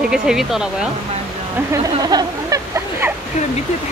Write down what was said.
되게 재밌더라고요. 맞아. 그럼 밑에.